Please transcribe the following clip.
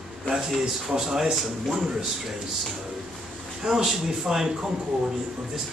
That is hot ice and wondrous strange snow. How should we find concord of this